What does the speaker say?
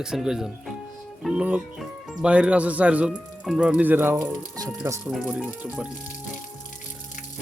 রাখছেন কয়জন? লোক বাইরে আছে চারজন, আমরা নিজেরাও সাথে কাজকর্ম করি, করতে পারি।